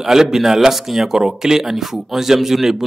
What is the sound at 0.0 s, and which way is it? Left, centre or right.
Speech, centre.